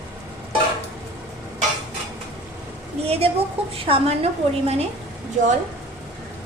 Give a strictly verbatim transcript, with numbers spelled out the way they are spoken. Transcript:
দিয়ে দেব খুব সামান্য পরিমাণে জল।